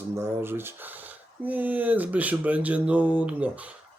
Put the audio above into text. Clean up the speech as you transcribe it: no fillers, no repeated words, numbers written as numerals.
Rozmnożyć. Nie, Zbysiu, będzie nudno.